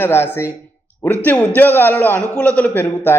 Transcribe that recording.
రాశి వృత్తి ఉద్యోగాలలో అనుకూలతలు పెరుగుతాయి.